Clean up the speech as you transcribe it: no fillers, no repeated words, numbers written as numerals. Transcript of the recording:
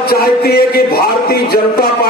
चाहती है कि भारतीय जनता।